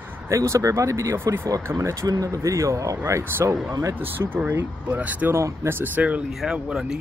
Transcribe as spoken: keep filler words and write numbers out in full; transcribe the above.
Hey, what's up everybody? B D L forty-four coming at you with another video. All right, so I'm at the Super eight, but I still don't necessarily have what I need.